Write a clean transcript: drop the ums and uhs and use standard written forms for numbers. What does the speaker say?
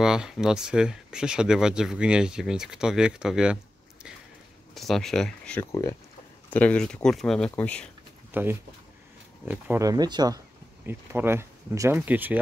W nocy przesiadywać w gnieździe, więc kto wie, kto wie, co tam się szykuje. Teraz widzę, że te kurki mają jakąś tutaj porę mycia i porę drzemki, czy